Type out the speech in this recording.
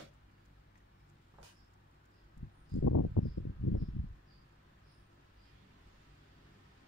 (no speech)